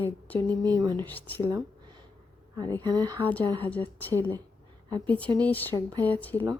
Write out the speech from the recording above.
একজনই মেয়ে মানুষ ছিলাম, আর এখানে হাজার হাজার ছেলে, আর পিছনে ইশরাক ভাইয়া ছিল।